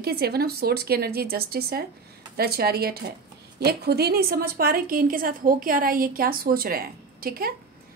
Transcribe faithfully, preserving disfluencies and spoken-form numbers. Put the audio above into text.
देखिए seven of swords की energy justice है, the chariot है। ये खुद ही नहीं समझ पा रहे कि इनके साथ हो क्या रहा है, ये क्या सोच रहे हैं, ठीक है।